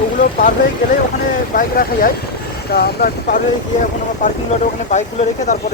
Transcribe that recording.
ওগুলো পার হয়ে গেলেই ওখানে বাইক রাখা যায়। তা আমরা একটু পার হয়ে গিয়ে এখন আমার পার্কিং লটে ওখানে বাইকগুলো রেখে তারপরে।